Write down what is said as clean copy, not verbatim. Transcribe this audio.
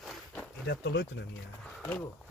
এটা তো লইতো না মিয়া। লইবো।